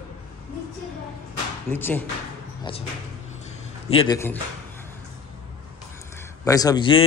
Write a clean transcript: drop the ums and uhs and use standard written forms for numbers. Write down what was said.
नीचे। अच्छा, ये देखेंगे भाई साहब, ये।